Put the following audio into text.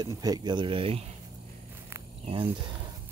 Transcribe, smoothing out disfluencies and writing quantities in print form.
Didn't pick the other day, and